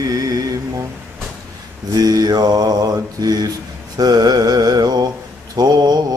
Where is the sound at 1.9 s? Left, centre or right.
Right.